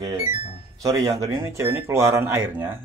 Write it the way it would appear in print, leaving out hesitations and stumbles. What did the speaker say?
Oke. Sorry, yang tadi ini cewek ini keluaran airnya.